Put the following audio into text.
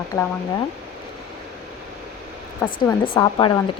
பார்க்கலாம் வாங்க. ஃபஸ்ட்டு வந்து சாப்பாடை வந்துட்டு.